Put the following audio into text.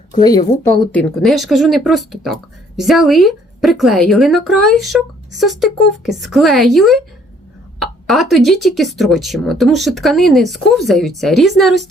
Клеєву паутинку. Ну, я ж кажу, не просто так. Взяли, приклеїли на краєшок состиковки, склеїли, а тоді тільки строчимо, тому що тканини сковзаються, різне.